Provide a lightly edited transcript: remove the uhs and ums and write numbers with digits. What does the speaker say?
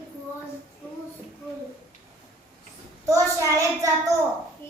Goes to school. तो शाळेत जातो.